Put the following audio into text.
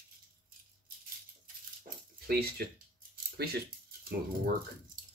Please just work.